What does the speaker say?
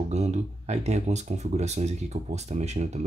Jogando. Aí tem algumas configurações aqui que eu posso estar mexendo também.